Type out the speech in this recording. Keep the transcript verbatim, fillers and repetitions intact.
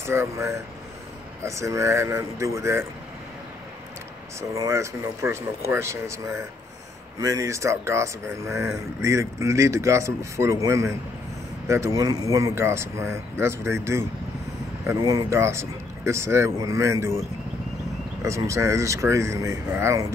Stuff, man. I said, man, I had nothing to do with that. So don't ask me no personal questions, man. Men need to stop gossiping, man. Leave the, leave the gossip for the women. Let the women, women gossip, man. That's what they do. Let the women gossip. It's sad when the men do it. That's what I'm saying. It's just crazy to me. Like, I don't